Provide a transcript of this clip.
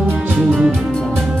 주다.